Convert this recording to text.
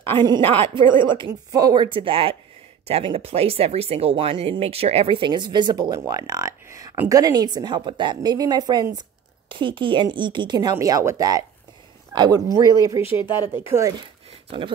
I'm not really looking forward to that, to having to place every single one and make sure everything is visible and whatnot. I'm going to need some help with that. Maybe my friends Kiki and Iki can help me out with that. I would really appreciate that if they could. So I'm going to